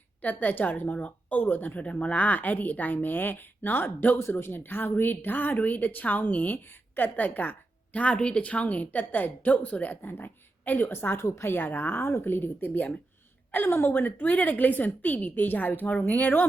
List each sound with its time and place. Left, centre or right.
0.2 s a woman's voice: left